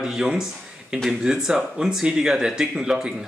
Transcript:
Die Jungs in dem Besitzer unzähliger der dicken, lockigen.